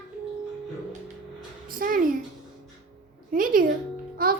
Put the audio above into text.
Bir saniye. Ne diyor? Alt.